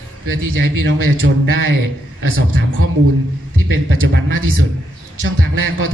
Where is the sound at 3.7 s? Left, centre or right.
Right.